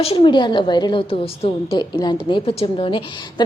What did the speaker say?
social మీడియాలో viral అవుతూ వస్తూ ఉంటే, ఇలాంటి నేపథ్యంలోనే తన